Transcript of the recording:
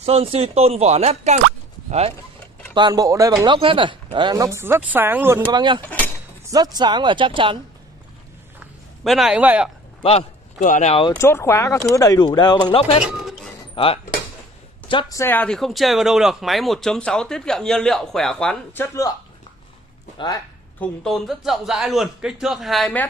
Sơn xi tôn vỏ nét căng. Đấy, toàn bộ đây bằng lốc hết này. Đấy, lốc rất sáng luôn các bác nhá. Rất sáng và chắc chắn. Bên này cũng vậy ạ. Vâng, cửa nào chốt khóa các thứ đầy đủ đều bằng lốc hết. Đấy. Chất xe thì không chê vào đâu được. Máy 1.6 tiết kiệm nhiên liệu, khỏe khoắn, chất lượng. Đấy, thùng tôn rất rộng rãi luôn, kích thước 2m.